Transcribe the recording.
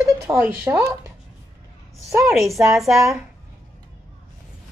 The toy shop. Sorry, Zaza.